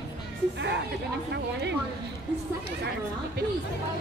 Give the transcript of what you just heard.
To say us again for the second time around, please.